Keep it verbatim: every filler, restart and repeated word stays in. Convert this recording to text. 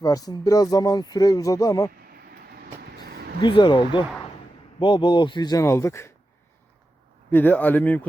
Versin. Biraz zaman süre uzadı ama güzel oldu. Bol bol oksijen aldık. Bir de alüminyum.